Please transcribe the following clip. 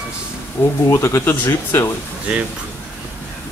Ого, так это джип целый. Джип.